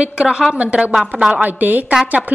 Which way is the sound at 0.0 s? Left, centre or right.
Right.